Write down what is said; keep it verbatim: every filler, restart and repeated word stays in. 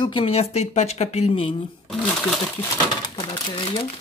У меня стоит пачка пельменей. Видите, таких когда-то я ел.